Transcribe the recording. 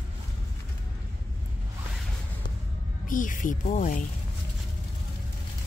Beefy boy.